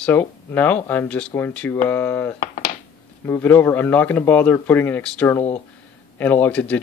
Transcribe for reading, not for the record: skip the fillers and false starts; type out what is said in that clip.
So now I'm just going to move it over. I'm not going to bother putting an external analog to